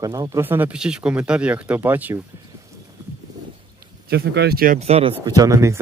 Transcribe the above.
Канал. Просто напишіть в коментарях, хто бачив. Чесно кажучи, я б зараз почав на них.